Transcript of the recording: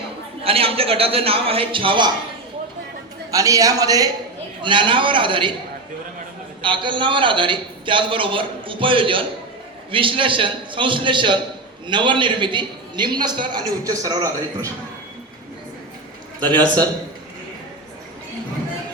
आणि आमच्या गटाचं नाव आहे छावा आणि यामध्ये ज्ञानावर आधारित, आकलनावर आधारित, त्याचबरोबर उपयोजन, विश्लेषण, संश्लेषण, नवनिर्मिती, निम्न स्तर आणि उच्च स्तरावर आधारित प्रश्न. धन्यवाद सर.